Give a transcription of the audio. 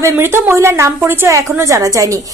তবে মৃত মহিলার নাম পরিচয় এখনো জানা যায়নি।